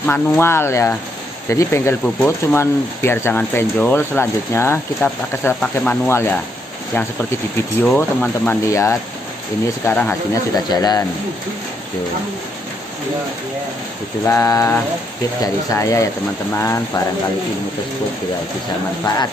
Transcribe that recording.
Manual ya. Jadi bengkel bobot cuman biar jangan penjol, selanjutnya kita pakai manual ya. Yang seperti di video teman-teman lihat, ini sekarang hasilnya sudah jalan. Tuh. Itulah tips dari saya ya teman-teman, barangkali ilmu tersebut tidak bisa manfaat.